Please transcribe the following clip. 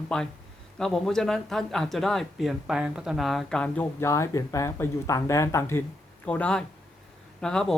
ไปนะผมเพราะฉะนั้นท่านอาจจะได้เปลี่ยนแปลงพัฒนาการโยกย้ายเปลี่ยนแปลงไปอยู่ต่างแดนต่างถิ่นก็ได้ นะครับผม